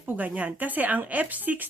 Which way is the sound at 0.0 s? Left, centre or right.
Right.